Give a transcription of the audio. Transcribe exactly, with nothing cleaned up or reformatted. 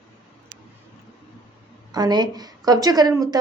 અને કબજે કરેલ મુદ્દા.